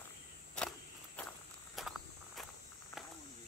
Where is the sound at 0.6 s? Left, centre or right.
Centre.